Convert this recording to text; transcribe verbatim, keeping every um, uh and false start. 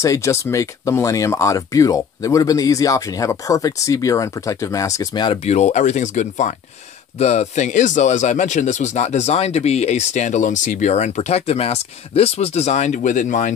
Say just make the Millennium out of butyl. That would have been the easy option. You have a perfect C B R N protective mask, it's made out of butyl, everything's good and fine. The thing is, though, as I mentioned, this was not designed to be a standalone C B R N protective mask. This was designed with in mind